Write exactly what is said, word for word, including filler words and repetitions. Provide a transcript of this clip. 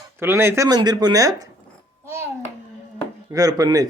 तुला न्यायचंय मंदिर पुण्यात? घर पण नाही.